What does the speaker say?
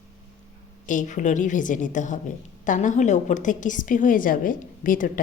এই ফুলরি ভেজে নিতে হবে, তা না হলে ওপর থেকে ক্রিস্পি হয়ে যাবে, ভিতরটা।